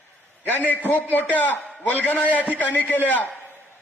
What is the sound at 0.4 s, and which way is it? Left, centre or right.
A man's voice, left.